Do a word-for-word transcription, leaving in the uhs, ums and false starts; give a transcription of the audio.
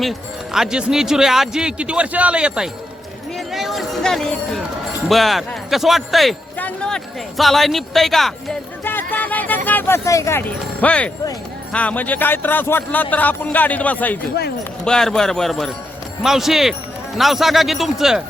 मी आजीच विचारूया. आजी, किती वर्ष झालं येत आहे? मी लय वर्ष झाली येते. बर, कसं वाटतंय? चांगलं वाटतंय. चालाय निपतय का? जा- चालायचं काय, बसाय गाडी. होय. होय. हा, म्हणजे काय त्रास वाटला तर आपण गाडीत बसायचं. होय होय. बर बर बर बर. मावशी, नाव सांगा की तुमचं.